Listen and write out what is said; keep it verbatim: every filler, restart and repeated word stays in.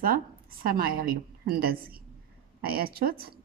ሰማያዊው እንደዚህ አያችሁት።